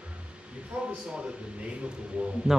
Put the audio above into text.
You probably saw that the name of the world. No.